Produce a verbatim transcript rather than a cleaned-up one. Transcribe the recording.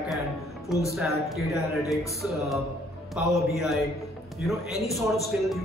End, full stack, data analytics, uh, Power B I, you know, any sort of skill you